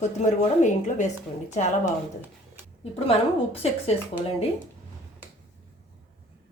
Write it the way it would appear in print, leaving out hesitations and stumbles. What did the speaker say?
కొత్తిమీర కూడా మీ ఇంట్లో వేసుకోండి, చాలా బాగుంటుంది. ఇప్పుడు మనం ఉప్పు చెక్ చేసుకోవాలండి.